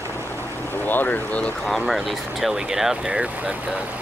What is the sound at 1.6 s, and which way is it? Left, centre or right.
Speech, centre.